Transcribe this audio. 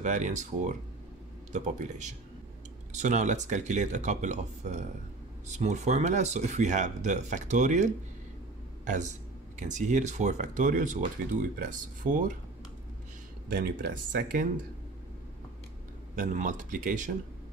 Variance for the population. So now let's calculate a couple of small formulas. So if we have the factorial, as you can see here, it's 4 factorial. So what we do, we press 4, then we press second, then multiplication.